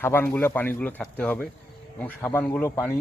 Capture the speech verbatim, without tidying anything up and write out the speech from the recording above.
সাবানগুলো পানিগুলো থাকতে হবে এবং সাবানগুলো পানি।